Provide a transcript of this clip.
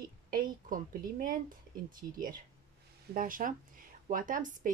A complement interior. باشە، واتە ئەم.